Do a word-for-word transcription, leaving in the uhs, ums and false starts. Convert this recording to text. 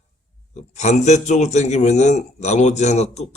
반대쪽을 당기면은 나머지 하나 끝.